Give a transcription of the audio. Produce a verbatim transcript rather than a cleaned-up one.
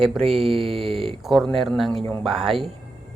Every corner ng inyong bahay.